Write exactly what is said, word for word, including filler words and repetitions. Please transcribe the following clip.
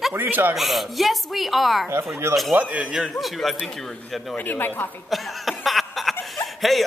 What are you talking about? Yes, we are. Halfway, you're like, what? You're, she, I think you, were, you had no idea. I need my coffee. Hey.